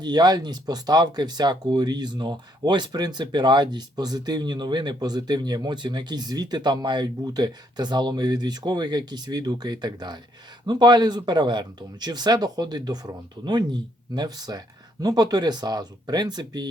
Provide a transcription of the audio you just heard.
Діяльність, поставки всякого різного. Ось, в принципі, радість, позитивні новини, позитивні емоції, ну якісь звіти там мають бути, та загалом і від військових якісь відгуки і так далі. Ну, по Альгізу перевернутому, чи все доходить до фронту? Ну ні, не все. Ну, по Турісазу, в принципі.